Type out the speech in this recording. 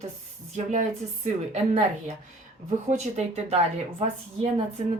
З'являються сили, енергія. Ви хочете йти далі, у вас є на це.